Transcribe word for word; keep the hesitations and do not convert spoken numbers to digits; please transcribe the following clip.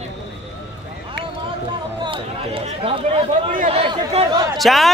चार।